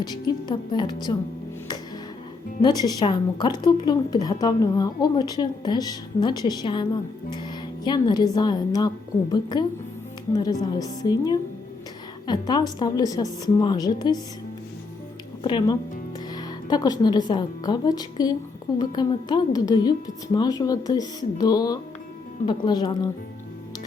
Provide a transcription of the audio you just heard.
Кабачків та перцю. Начищаємо картоплю, підготовлюємо овочі, теж начищаємо. Я нарізаю на кубики, нарізаю сині та ставлюся смажитись окремо. Також нарізаю кабачки кубиками та додаю підсмажуватись до баклажану.